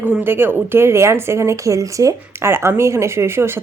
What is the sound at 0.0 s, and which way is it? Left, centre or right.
Speech, right.